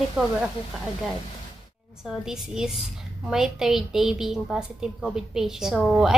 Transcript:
Recover ako kaagad. So, this is my third day being positive COVID patient. So,